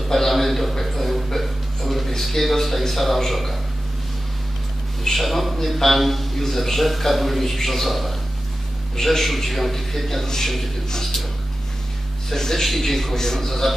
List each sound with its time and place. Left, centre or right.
0.1 s a sound: centre
2.9 s a man's voice: centre
5.0 s a man's voice: centre
12.3 s a man's voice: centre